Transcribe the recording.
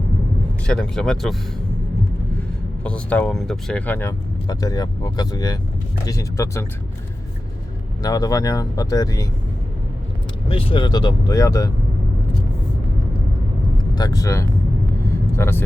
7 km pozostało mi do przejechania. Bateria pokazuje 10% naładowania baterii. Myślę, że do domu dojadę. Także zaraz.